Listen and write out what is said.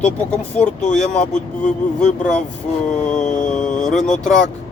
То по комфорту я, мабуть, вибрав Renault Truck.